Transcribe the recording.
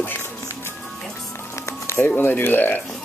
Hate when they do that.